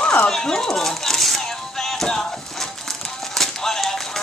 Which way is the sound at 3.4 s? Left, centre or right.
Centre.